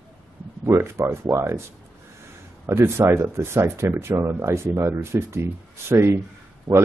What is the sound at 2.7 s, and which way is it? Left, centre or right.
Speech, right.